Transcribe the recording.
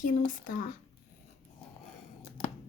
Yanımızda.